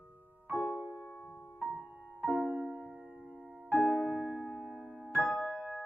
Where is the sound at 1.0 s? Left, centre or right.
Left.